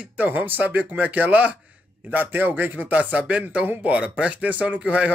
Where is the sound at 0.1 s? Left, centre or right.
Right.